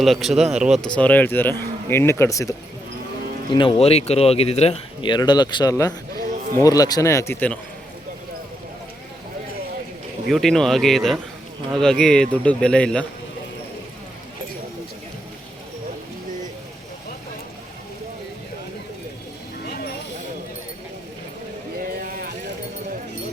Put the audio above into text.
1,60,000 ಹೇಳ್ತಿದ್ದಾರೆ ಹೆಣ್ಣು ಕಡಿಸಿದ್ದು. ಇನ್ನು ಓರಿ ಕರು ಆಗಿದ್ದಿದ್ರೆ 2 ಲಕ್ಷ ಅಲ್ಲ, 3 ಲಕ್ಷನೇ ಆಗ್ತಿತ್ತೇನೋ. ಬ್ಯೂಟಿನೂ ಹಾಗೇ ಇದೆ, ಹಾಗಾಗಿ ದುಡ್ಡಿಗೆ ಬೆಲೆ ಇಲ್ಲ.